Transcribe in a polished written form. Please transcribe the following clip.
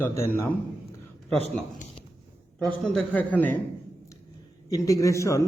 অধ্যায়ের নাম প্রশ্ন। প্রশ্ন দেখো এখানে ইন্টিগ্রেশন।